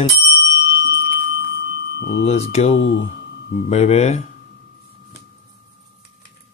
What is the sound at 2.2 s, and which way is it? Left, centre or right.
Speech, left.